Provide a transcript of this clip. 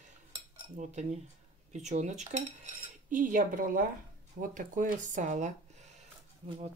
Вот они, печеночка. И я брала вот такое сало. Вот.